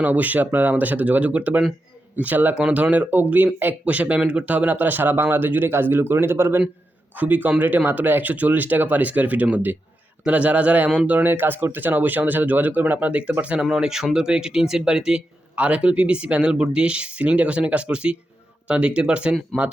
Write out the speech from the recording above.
অবশ্যই আপনারা আমাদের সাথে যোগাযোগ করতে পারেন। ইনশাল্লাহ কোনো ধরনের অগ্রিম এক পয়সা পেমেন্ট করতে হবে না, আপনারা সারা বাংলাদেশ জুড়ে কাজগুলো করে নিতে পারবেন খুবই কম রেটে, মাত্র 140 টাকা পার স্কোয়ার ফিটের মধ্যে। আপনারা যারা যারা এমন ধরনের কাজ করতে চান অবশ্যই আমাদের সাথে যোগাযোগ করবেন। আপনারা দেখতে পাচ্ছেন আমরা অনেক সুন্দর করে একটি টিন সেট বাড়িতে RFL PVC panel board দিয়ে সিলিং ডেকোরেশনের কাজ করছি। আপনারা দেখতে পাচ্ছেন মাত্র।